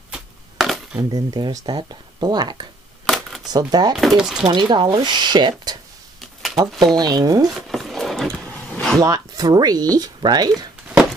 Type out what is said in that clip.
And then there's that black. So that is $20 shipped of bling. Lot 3, right?